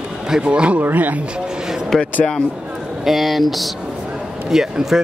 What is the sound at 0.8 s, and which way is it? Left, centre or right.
Speech, right.